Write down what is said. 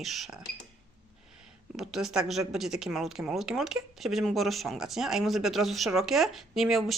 Bo to jest tak, że jak będzie takie malutkie, malutkie, malutkie, to się będzie mogło rozciągać, nie? A jakbym zrobiła od razu szerokie, nie miałoby.